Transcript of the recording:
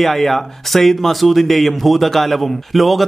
ആയ സയ്യിദ് മസൂദിന്റെയും ഭൂതകാലവും ലോക.